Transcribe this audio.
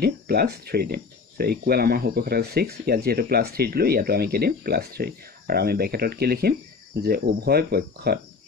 দিম? +3 দিম। চ' ইকুৱেল আমাৰ সোঁপক্ষত আছে 6। ইয়াত যিহেতু +3 দিলোঁ, ইয়াতো আমি কি দিম? +3। আৰু আমি ব্ৰেকেটত কি লিখিম যে উভয় পক্ষত।